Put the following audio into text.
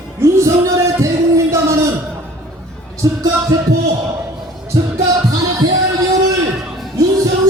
윤석열의 대국민 담화는 즉각 체포, 즉각 탄핵해야 할 이유를 윤석열.